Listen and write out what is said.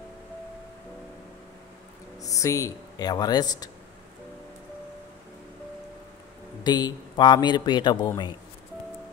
C Everest, D Pamir పీఠభూమి.